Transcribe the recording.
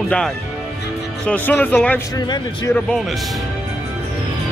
Died. So as soon as the live stream ended, she hit a bonus.